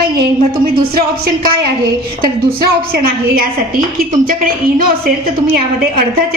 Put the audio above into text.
नाहीये. मग तुम्ही दुसरं ऑप्शन काय आहे? तर दुसरा ऑप्शन आहे यासाठी की तुमच्याकडे इनो असेल तर तुम्ही यामध्ये अर्धा